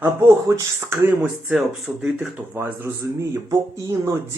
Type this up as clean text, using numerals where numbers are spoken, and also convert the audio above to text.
Або хоч з кимось це обсудити, хто вас зрозуміє, бо іноді.